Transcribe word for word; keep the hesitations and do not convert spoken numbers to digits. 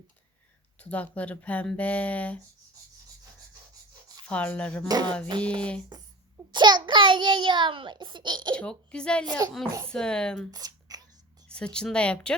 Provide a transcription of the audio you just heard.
Dudakları pembe. Farları mavi. Çok acıyormuş. Çok güzel yapmışsın. Saçını da yapacak.